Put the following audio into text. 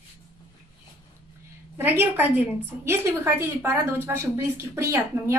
Дорогие рукодельницы, если вы хотите порадовать ваших близких приятным,